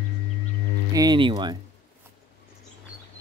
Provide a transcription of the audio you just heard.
Anyway.